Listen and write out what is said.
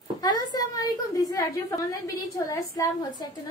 Hello, আসসালামু আলাইকুম, this is Arju from online BD. চলে আসলাম হচ্ছে একটা।